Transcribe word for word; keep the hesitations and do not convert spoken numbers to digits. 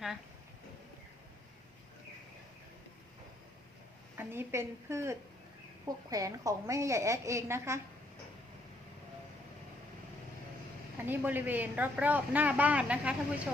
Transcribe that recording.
อันนี้เป็นพืช พวกแขวนของแม่ใหญ่แอ๊กเองนะคะ อันนี้บริเวณรอบๆหน้าบ้านนะคะท่านผู้ชม